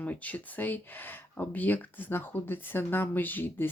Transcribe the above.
Чи цей об'єкт знаходиться на межі десь?